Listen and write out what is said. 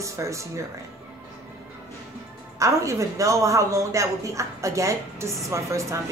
First urine. I don't even know how long that would be. Again, this is my first time.